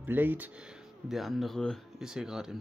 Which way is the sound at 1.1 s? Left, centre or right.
Centre.